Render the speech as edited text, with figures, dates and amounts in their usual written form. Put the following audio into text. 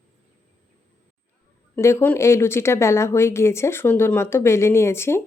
দেখুন, এই লুচিটা বেলা হয়ে গিয়েছে, সুন্দর মতো বেলে নিয়েছি।